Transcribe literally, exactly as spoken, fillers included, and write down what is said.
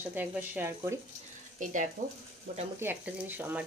সাথে একবার শেয়ার করি। এই দেখো, মোটামুটি একটা জিনিস আমার।